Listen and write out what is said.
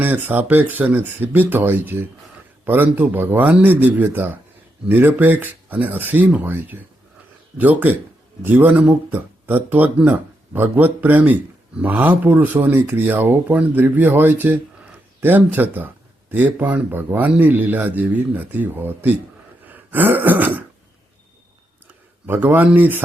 સાપેક્ષ અને સીમિત હોય છે, પરંતુ ભગવાનની દિવ્યતા નિરપેક્ષ અને અસીમ હોય છે. જોકે જીવનમુક્ત, તત્વજ્ઞ, ભગવત પ્રેમી મહાપુરુષોની ક્રિયાઓ પણ દિવ્ય હોય છે, તેમ છતાં તે પણ ભગવાનની લીલા જેવી નથી હોતી. ભગવાનની